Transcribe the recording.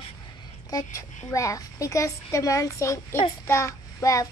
The 12 because the man said it's the 12.